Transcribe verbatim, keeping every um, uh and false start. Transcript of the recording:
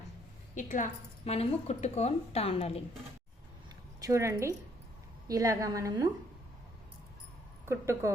ఇట్లా మనము కుట్టుకుంటా ఉండాలి. చూడండి, ఇలాగా మనము కుట్టుకో.